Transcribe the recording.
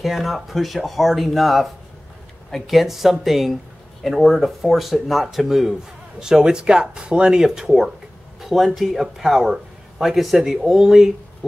Cannot push it hard enough against something in order to force it not to move. So it's got plenty of torque, plenty of power. Like I said, the only